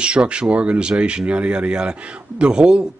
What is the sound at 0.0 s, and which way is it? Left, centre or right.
Speech, right.